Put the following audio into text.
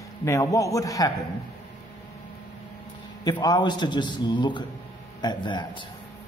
Now, what would happen if I was to just look at that?